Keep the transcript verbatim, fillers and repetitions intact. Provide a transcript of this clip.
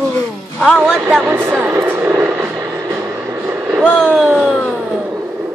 Oh, what? That one sucked. Whoa.